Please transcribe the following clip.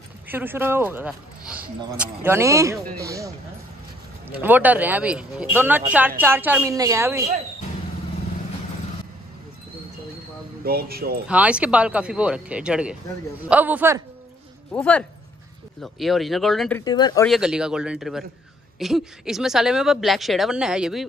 शुरू शुरू में वो होगा। जॉनी वो डर रहे हैं अभी दोनों, चार चार चार महीने के हैं अभी। Dog show. हाँ इसके बाल काफी वो रखे, झड़ गए। ओ वूफर वूफर लो, ये original golden retriever और ये गली का गोल्डन रिट्रीवर। इसमें साले में वो ब्लैक शेड है, वरना है ये भी।